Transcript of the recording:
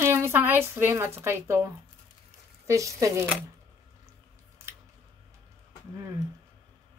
Yung isang ice cream at saka ito, fish fillet.